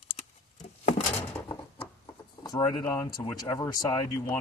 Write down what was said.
Thread it on to whichever side you want.